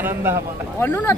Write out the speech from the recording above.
भन्नु न।